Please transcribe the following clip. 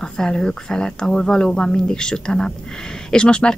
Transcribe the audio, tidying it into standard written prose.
A felhők felett, ahol valóban mindig süt a nap. És most már